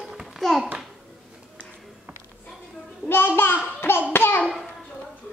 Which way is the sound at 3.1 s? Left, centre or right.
Left.